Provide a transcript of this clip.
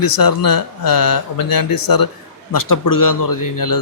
സാറിന് ഉമ്മൻചാണ്ടി സാർ നഷ്ടപ്പെടുക എന്ന് പറഞ്ഞു കഴിഞ്ഞാൽ.